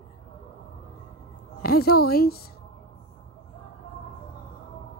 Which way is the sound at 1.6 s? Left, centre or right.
Left.